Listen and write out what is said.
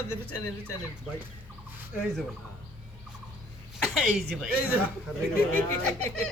পিছনে পিছনে। ভাই, এই যে ভাই। এই যে ভাই। এই যে।